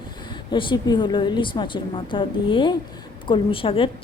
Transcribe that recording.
Recipe হলো ইলিশ মাছের মাথা দিয়ে কলমি শাকের।